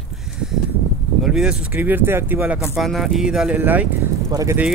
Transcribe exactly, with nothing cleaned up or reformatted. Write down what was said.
No olvides suscribirte, activa la campana y dale like para que te llegue.